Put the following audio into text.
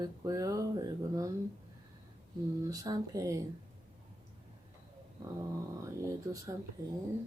있고요. 이거는 샴페인. 얘도 샴페인.